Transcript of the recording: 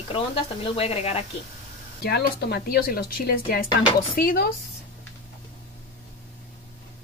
Microondas también los voy a agregar aquí. Ya los tomatillos y los chiles ya están cocidos.